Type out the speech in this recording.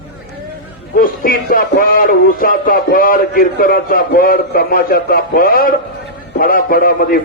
कुस्तीचा फड, ऊसाचा फड, कीर्तनाचा फड, तमाशाचा फड, फडाफडामध्ये.